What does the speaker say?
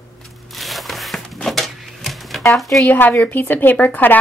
After you have your piece of paper cut